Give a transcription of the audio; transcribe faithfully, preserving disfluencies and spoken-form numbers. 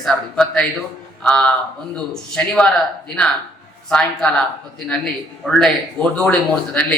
ಸಾವಿರದ ಇಪ್ಪತ್ತೈದು ಆ ಒಂದು ಶನಿವಾರ ದಿನ ಸಾಯಂಕಾಲ ಹೊತ್ತಿನಲ್ಲಿ ಒಳ್ಳೆ ಗೋಧೂಳಿ ಮುಹೂರ್ತದಲ್ಲಿ.